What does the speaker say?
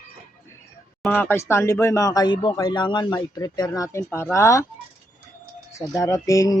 Mga ka-Stanley Boy, mga kaibong, kailangan mai-prepare natin para sa darating.